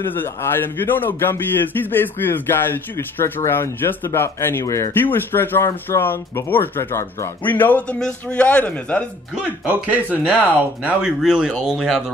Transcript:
Is an item. If you don't know Gumby is, he's basically this guy that you could stretch around just about anywhere. He was Stretch Armstrong before Stretch Armstrong. We know what the mystery item is. That is good. Okay, so now we really only have the